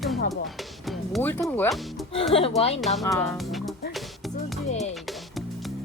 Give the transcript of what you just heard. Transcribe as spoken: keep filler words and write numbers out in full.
좀 봐봐. 뭘 탄 거야? 와인 남은 아. 거야. 소주에 이거.